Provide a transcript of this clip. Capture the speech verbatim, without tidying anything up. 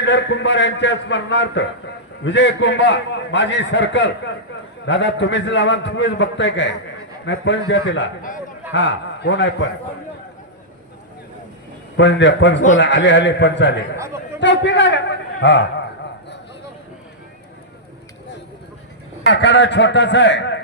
कुंभार यांच्या स्मरणार्थ विजय कुंभार, माजी सर्कल. दादा, तुम्हीच लावा आणि तुम्हीच बघताय काय? नाही, पंच द्या तिला. हा, कोण आहे पंच? पंच द्या, पंच कोण आहे? आले आले, पंच आले. हा, आखाडा छोटासा आहे.